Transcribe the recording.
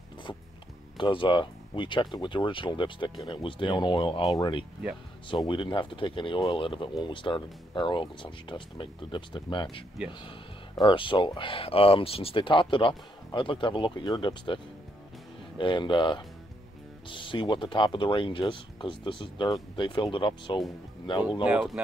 Because we checked it with the original dipstick and it was down oil already. Yeah. So we didn't have to take any oil out of it when we started our oil consumption test to make the dipstick match. Yes. All right, so since they topped it up, I'd like to have a look at your dipstick and see what the top of the range is, because this is they filled it up, so now we'll know.